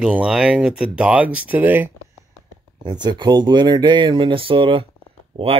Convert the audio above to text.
Lying with the dogs today. It's a cold winter day in Minnesota. Watch.